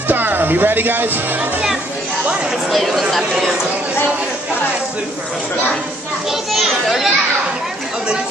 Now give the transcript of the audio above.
Arm. You ready, guys? It's later this afternoon.